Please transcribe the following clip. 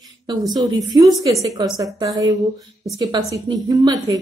तो उसको रिफ्यूज कैसे कर सकता है वो, उसके पास इतनी हिम्मत है।